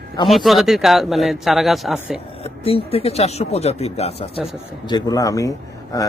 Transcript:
কি প্রজাতির মানে চারা গাছ আছে? 300 থেকে 400 প্রজাতির গাছ আছে, যেগুলো আমি